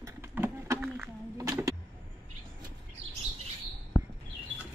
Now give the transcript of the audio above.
निकाल दी।